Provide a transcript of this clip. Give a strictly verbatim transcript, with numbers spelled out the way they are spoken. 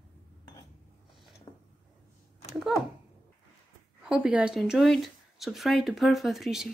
Go. Hope you guys enjoyed. Subscribe to Perfect three sixty.